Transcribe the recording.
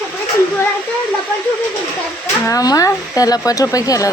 हा, मग त्याला लपाछपी खेळत.